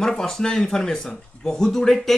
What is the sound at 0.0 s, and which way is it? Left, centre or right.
Speech, centre.